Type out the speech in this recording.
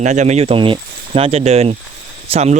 น่าจะไม่อยู่ตรงนี้ น่าจะเดิน สำรวจ